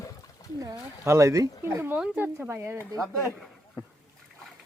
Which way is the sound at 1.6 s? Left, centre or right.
Right.